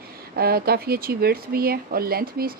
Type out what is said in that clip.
काफ़ी अच्छी विड्थ भी है और लेंथ भी इसकी।